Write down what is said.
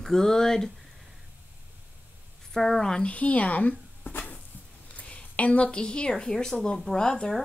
Good fur on him. And looky here, here's a little brother.